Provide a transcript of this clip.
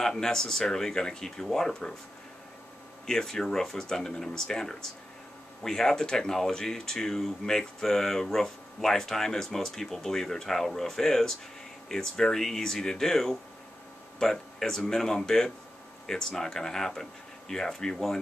Not necessarily going to keep you waterproof if your roof was done to minimum standards. We have the technology to make the roof lifetime as most people believe their tile roof is. It's very easy to do, but as a minimum bid, it's not going to happen. You have to be willing